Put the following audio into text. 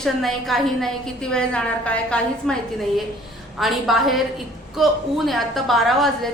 नाही, काही नाही, किती वेळ जाणार काय काहीच माहिती नाहीये. आणि बाहेर इतकं ऊन आहे, आता 12 वाजले.